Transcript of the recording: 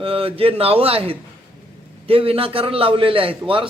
जे नावं आहेत ते विनाकारण लावलेले आहेत. वार.